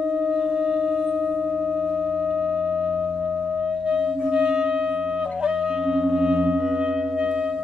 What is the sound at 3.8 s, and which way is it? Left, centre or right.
Clarinet, right.